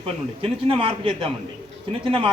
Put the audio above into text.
ఇప్పటి నుండి చిన్న చిన్న మార్పు చేద్దామండి. చిన్న చిన్న.